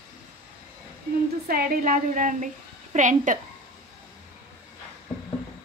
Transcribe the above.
ముందు సైడ్ ఇలా చూడండి, ఫ్రంట్.